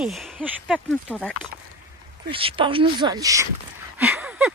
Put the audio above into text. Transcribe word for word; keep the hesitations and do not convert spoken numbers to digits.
Eu espeto-me toda aqui, com estes paus nos olhos.